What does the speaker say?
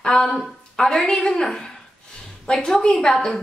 I don't even, like, talking about the